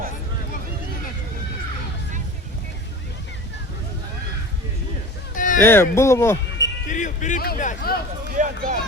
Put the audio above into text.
Было бы. Кирилл, бери мяч.